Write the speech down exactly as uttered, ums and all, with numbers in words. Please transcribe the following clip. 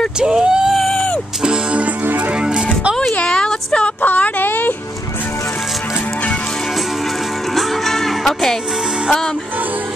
Thirteen! Oh yeah, let's throw a party! Okay, um...